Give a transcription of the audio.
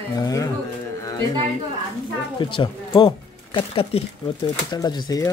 배달도 안 사고. 그렇죠. 보 까띠 이것도 이렇게 잘라주세요.